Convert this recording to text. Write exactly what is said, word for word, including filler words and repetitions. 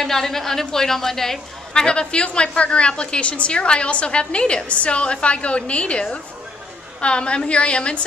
I'm not in, unemployed on Monday. I have a few of my partner applications here. I also have native. So if I go native, um, I'm here I am in.